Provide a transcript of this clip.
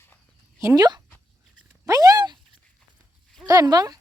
เห็นอยู่ ไปยัง เอิ้นเบิ่ง